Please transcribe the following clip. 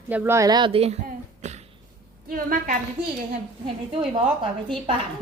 เรียบร้อยแล้วติ เออ ที่มันมากำอยู่ที่เลยให้ไปตุ้ยบอกว่าไปที่ป่า